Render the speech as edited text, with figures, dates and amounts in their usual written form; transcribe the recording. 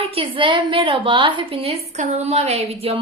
Herkese merhaba. Hepiniz kanalıma ve videoma